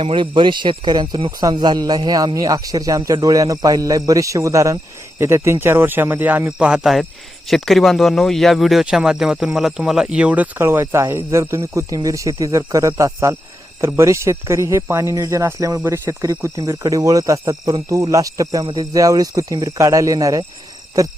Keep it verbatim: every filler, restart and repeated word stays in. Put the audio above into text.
त्यामुळे बरेच शेतकऱ्यांचं नुकसान झालेलं आहे. हे आम्ही अक्षरशः आमच्या डोळ्यानं पाहिलेलं आहे. बरेचसे उदाहरण येत्या तीन चार वर्षामध्ये आम्ही पाहत आहेत. शेतकरी बांधवांनो, या व्हिडिओच्या माध्यमातून मला तुम्हाला एवढंच कळवायचं आहे, जर तुम्ही कोथिंबीर शेती जर करत असाल तर बरेच शेतकरी हे पाणी नियोजन असल्यामुळे बरेच शेतकरी कोथिंबीरकडे वळत असतात, परंतु लास्ट टप्प्यामध्ये ज्यावेळेस कोथिंबीर काढायला येणार आहे तर.